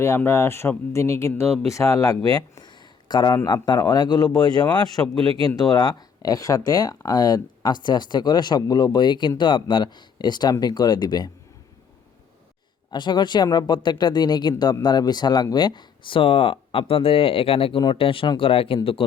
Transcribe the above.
আমরা সব দিনই কিন্তু ভিসা লাগবে, কারণ আপনার অনেকগুলো বই জমা, সবগুলো কিন্তু ওরা একসাথে আস্তে আস্তে করে সবগুলো বই কিন্তু আপনার স্ট্যাম্পিং করে দিবে। আশা করছি আমরা প্রত্যেকটা দিনই কিন্তু আপনার ভিসা লাগবে। সো আপনাদের এখানে কোনো টেনশন করার কিন্তু কোনো।